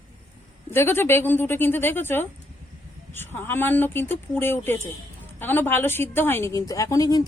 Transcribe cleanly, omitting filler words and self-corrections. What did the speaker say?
দেখেছো বেগুন দুটো কিন্তু দেখেছো সামান্য কিন্তু পুড়ে উঠেছে, এখনো ভালো সিদ্ধ হয়নি কিন্তু, এখনই কিন্তু।